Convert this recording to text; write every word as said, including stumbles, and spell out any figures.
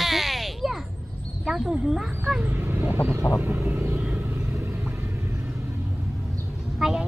Iya, langsung dimakan. Satu-satu. Kayaknya.